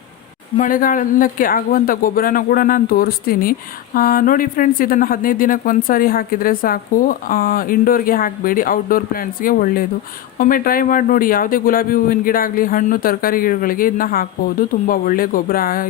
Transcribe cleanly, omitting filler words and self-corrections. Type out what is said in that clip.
ಮಳೆಗಾಲಕ್ಕೆ ಆಗುವಂಥ ಗೊಬ್ಬರನ ಕೂಡ ನಾನು ತೋರಿಸ್ತೀನಿ. ನೋಡಿ ಫ್ರೆಂಡ್ಸ್, ಇದನ್ನು 15 ದಿನಕ್ಕೆ ಒಂದು ಸಾರಿ ಹಾಕಿದರೆ ಸಾಕು. ಇಂಡೋರ್ಗೆ ಹಾಕಬೇಡಿ, ಔಟ್ಡೋರ್ ಪ್ಲ್ಯಾಂಟ್ಸ್ಗೆ ಒಳ್ಳೆಯದು. ಒಮ್ಮೆ ಟ್ರೈ ಮಾಡಿ ನೋಡಿ. ಯಾವುದೇ ಗುಲಾಬಿ ಹೂವಿನ ಗಿಡ ಆಗಲಿ, ಹಣ್ಣು ತರಕಾರಿ ಗಿಡಗಳಿಗೆ ಇದನ್ನ ಹಾಕ್ಬೋದು. ತುಂಬ ಒಳ್ಳೆ ಗೊಬ್ಬರ.